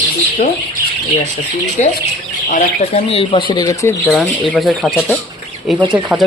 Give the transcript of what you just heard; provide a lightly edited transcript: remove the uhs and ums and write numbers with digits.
দুটো, এই একটা, তিনটে। আর একটাকে আমি এই পাশে রেখেছি, দাঁড়ান, এই পাশের খাঁচাতে, এই পাশের খাঁচা।